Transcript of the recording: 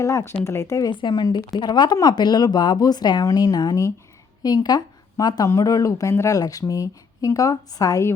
ఇలా అక్షంతలు అయితే వేసామండి. తర్వాత మా పిల్లలు బాబు, శ్రావణి, నాని, ఇంకా మా తమ్ముడోళ్ళు ఉపేంద్ర, లక్ష్మి, ఇంకా సాయి.